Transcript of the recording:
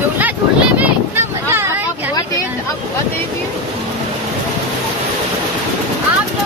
झूला झूलने में इतना मजा आ रहा है, क्या ही अब हुआ तेज, अब हुआ तेज। आप।